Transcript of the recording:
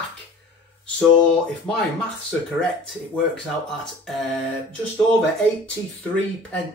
So if my maths are correct, it works out at just over 83 pence.